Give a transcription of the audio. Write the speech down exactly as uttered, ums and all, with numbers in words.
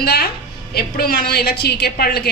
ఎప్పుడు మనం ఇలా చీకే పళ్ళకి.